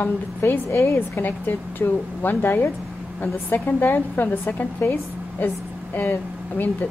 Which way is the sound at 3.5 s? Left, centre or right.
Left.